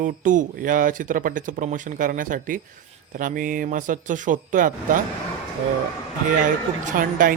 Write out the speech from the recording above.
2 या चित्रपटाचं प्रमोशन करण्यासाठी. तर आम्ही मसाजचं शोधतोय आत्ता. हे आहे खूप छान डायनिंग.